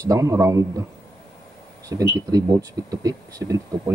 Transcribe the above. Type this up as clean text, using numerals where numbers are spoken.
Down around 73 volts peak to peak, 72.